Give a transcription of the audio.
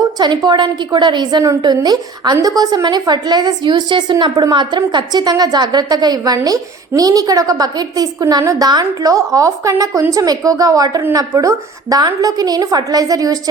చనిపోవడానికి కూడా రీజన్ ఉంటుంది. అందుకోసమని ఫర్టిలైజర్స్ యూజ్ చేస్తున్నప్పుడు మాత్రం ఖచ్చితంగా జాగ్రత్తగా ఇవ్వండి. నేను ఇక్కడ ఒక బకెట్ తీసుకున్నాను. దాంట్లో హాఫ్ కన్నా కొంచెం ఎక్కువగా వాటర్ ఉన్నప్పుడు దాంట్లోకి నేను ఫర్టిలైజర్ యూజ్